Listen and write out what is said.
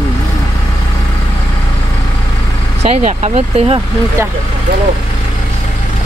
Sai được cái bát tư hả? Chả.